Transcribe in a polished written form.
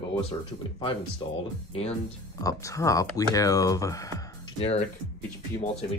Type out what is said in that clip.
OSR 2.5 installed, and up top we have generic HP multimedia.